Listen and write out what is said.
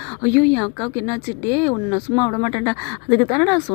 ஐயோ என் அக்காவுக்கு என்னாச்சு, டே உன்னை நான் சும்மா விட மாட்டேன்டா, அதுக்கு தானடா.